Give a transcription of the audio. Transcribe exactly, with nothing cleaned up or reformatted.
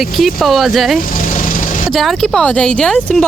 কি পাওয়া যায়? আর কি পাওয়া যায় ইজাজ, তুমি?